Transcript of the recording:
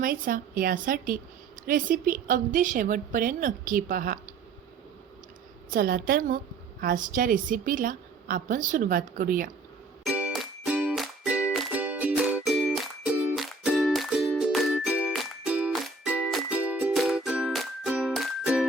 बनवायचा यासाठी रेसिपी अगदी शेवटपर्यंत नक्की पहा. चला तर मग आजच्या रेसिपीला आपण सुरुवात करूया.